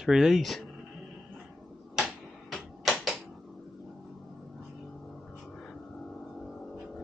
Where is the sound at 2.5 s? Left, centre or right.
Centre.